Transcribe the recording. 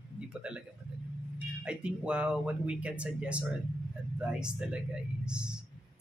Hindi po talaga madali. I think, wow, what we can suggest or advise talaga is